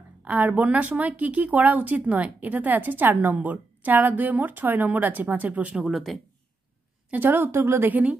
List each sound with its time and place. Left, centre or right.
0.2 s speech: right
5.9 s speech: centre
7.1 s a woman's voice: right
7.8 s speech: right